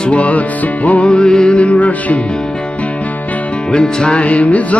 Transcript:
What's the point in rushing when time is